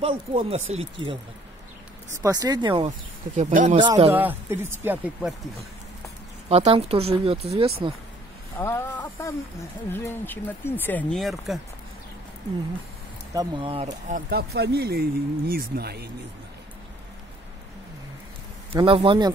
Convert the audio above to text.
Балкона слетела. С последнего, как я понимаю, да, 35-й квартиры. А там кто живет, известно? А там женщина, пенсионерка. Угу. Тамара. А как фамилия, не знаю, не знаю. Она в момент